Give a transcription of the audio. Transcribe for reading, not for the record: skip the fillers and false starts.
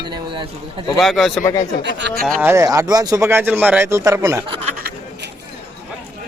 శుభాకాంక్షలు. అదే అడ్వాన్స్ శుభాకాంక్షలు మా రైతుల తరపున.